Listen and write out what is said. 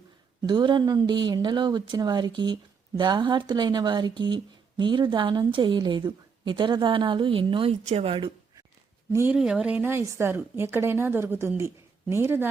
దూరం నుండి ఎండలో వచ్చిన వారికి, దాహార్తులైన వారికి నీరు దానం చేయలేదు. ఇతర దానాలు ఎన్నో ఇచ్చేవాడు. నీరు ఎవరైనా ఇస్తారు, ఎక్కడైనా దొరుకుతుంది. నీరు.